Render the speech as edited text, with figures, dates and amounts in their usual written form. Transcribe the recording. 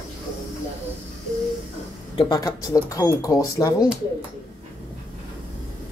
Go back up to the concourse level.